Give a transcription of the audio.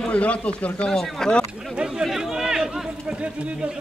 Играта с крака малко.